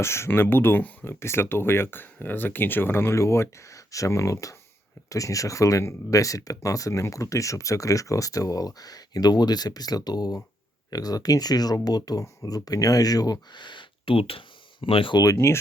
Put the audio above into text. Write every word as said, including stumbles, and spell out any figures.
Ж не буду після того, як закінчив гранулювати, ще минут, точніше хвилин десять-п'ятнадцять ним крутить, щоб ця кришка остивала. І доводиться після того, як закінчуєш роботу, зупиняєш його. Тут найхолодніше.